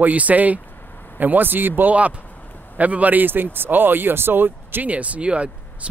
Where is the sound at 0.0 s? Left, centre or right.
Right.